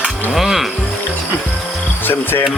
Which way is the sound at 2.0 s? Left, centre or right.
Left.